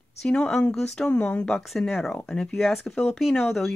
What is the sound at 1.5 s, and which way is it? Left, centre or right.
Speech, centre.